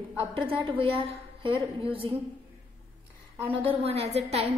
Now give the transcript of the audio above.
After that we are here using another one as a time.